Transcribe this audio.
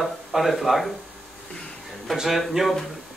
Parę flag. Także nie.